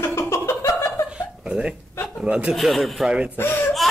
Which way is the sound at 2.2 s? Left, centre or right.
Centre.